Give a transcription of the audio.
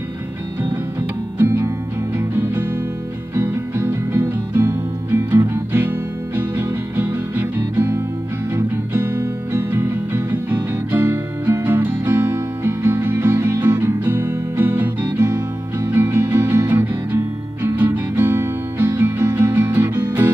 (no speech)